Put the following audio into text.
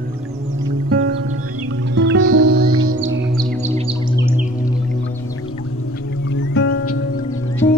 (no speech)